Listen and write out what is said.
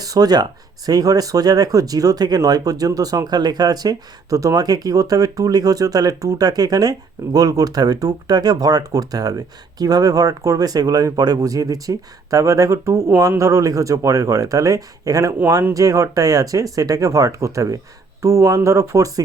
সোজা, সেই ঘরে সোজা দেখো 0 থেকে 9 পর্যন্ত সংখ্যা লেখা আছে। তো তোমাকে কি করতে হবে, 2 লিখেছো, তাহলে 2টাকে এখানে গোল করতে হবে, 2টাকে ভরাট করতে হবে। কিভাবে ভরাট করবে সেগুলো আমি পরে বুঝিয়ে দিচ্ছি। তারপরে দেখো 2 1 ধরো লিখেছো পরের ঘরে, তাহলে এখানে 1 যে ঘরটায় আছে সেটাকে ভরাট করতে হবে। 2 1 ধরো 4 6।